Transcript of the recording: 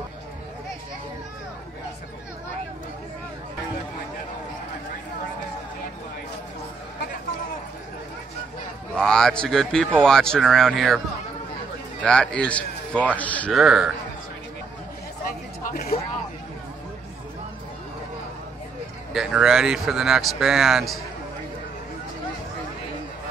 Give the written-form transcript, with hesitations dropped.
Lots of good people watching around here. That is for sure. Getting ready for the next band.